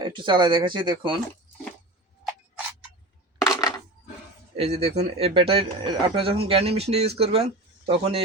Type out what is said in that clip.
একটু চালায় দেখাচ্ছি, দেখুন। এই যে দেখুন, এই ব্যাটারি আপনারা যখন grinding machine use করবেন তখন।